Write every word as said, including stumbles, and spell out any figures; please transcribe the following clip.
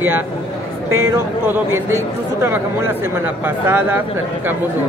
Pero todo bien, de incluso trabajamos la semana pasada, platicamos.